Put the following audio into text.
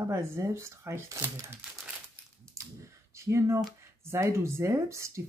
Dabei selbst reich zu werden. Hier noch, sei du selbst, die